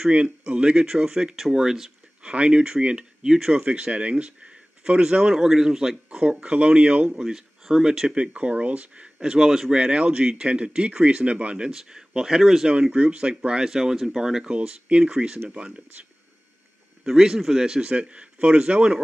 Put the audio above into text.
Nutrient oligotrophic towards high nutrient eutrophic settings, photozoan organisms like colonial or these hermatypic corals, as well as red algae, tend to decrease in abundance, while heterozoan groups like bryozoans and barnacles increase in abundance. The reason for this is that photozoan